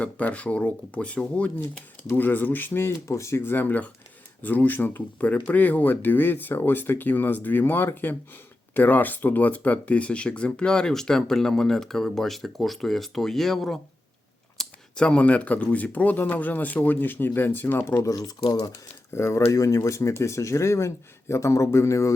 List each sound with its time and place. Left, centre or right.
0.0 s speech: centre
18.0 s speech: left
19.1 s speech: left